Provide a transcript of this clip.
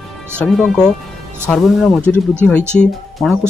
ଶ୍ରମିକଙ୍କ ସର୍ବନିମ୍ନ ମଜୁରୀ ବୃଦ୍ଧି ହୋଇଛି। ମଣକୁ।